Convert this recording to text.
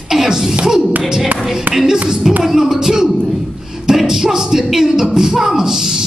As food. And this is point number 2. They trusted in the promise.